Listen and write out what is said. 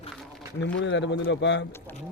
Ni muni rata bondino pa.